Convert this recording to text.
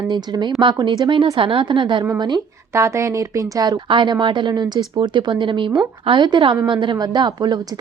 అందించడమే మాకు నిజమైన సనాతన ధర్మమని తాతయ్య నేర్పించారు. ఆయన మాటల నుంచి స్ఫూర్తి పొందిన మేము అయోధ్య రామమందిరం వద్ద అపోలో ఉచిత